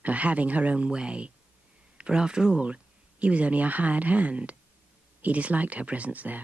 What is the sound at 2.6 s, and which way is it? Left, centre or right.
Speech, right.